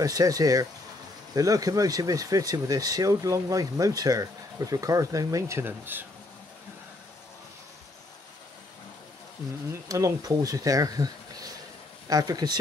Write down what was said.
It says here, the locomotive is fitted with a sealed long life motor, which requires no maintenance. A long pause there. After